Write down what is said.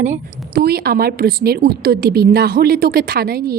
তুই আমার প্রশ্নের উত্তর দিবি, না হলে তোকে থানায় নিয়ে।